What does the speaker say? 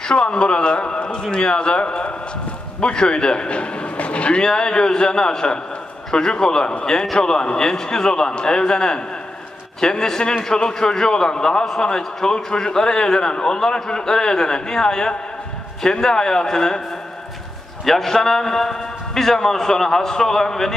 Şu an burada, bu dünyada, bu köyde dünyaya gözlerini açan, çocuk olan, genç olan, genç kız olan, evlenen, kendisinin çoluk çocuğu olan, daha sonra çoluk çocukları evlenen, onların çocukları evlenen, nihayet kendi hayatını yaşlanan, bir zaman sonra hasta olan ve